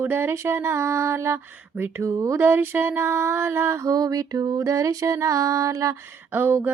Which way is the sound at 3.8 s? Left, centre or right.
Right.